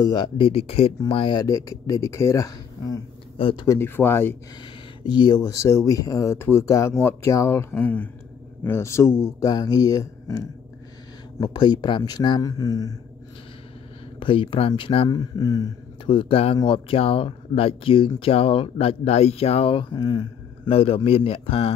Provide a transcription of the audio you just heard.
Dedicate my dedicate 25 year of service ធ្វើការងាប់ចោលស៊ូការងារ25ឆ្នាំ25ឆ្នាំធ្វើការងាប់ចោលដាច់ជើងចោលដាច់ដៃចោលនៅតែមានអ្នកថា។